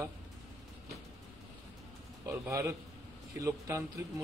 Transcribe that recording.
और भारत की लोकतांत्रिक।